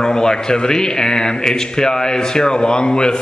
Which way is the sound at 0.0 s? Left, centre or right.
Centre.